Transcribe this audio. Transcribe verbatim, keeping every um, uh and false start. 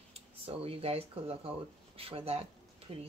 So you guys could look out for that pretty.